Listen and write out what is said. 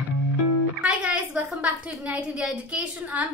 Hi guys, welcome back to Ignite India Education. I'm